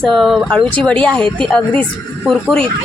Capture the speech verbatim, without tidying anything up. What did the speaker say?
अळूची वडी आहे ती अगदीच कुरकुरीत.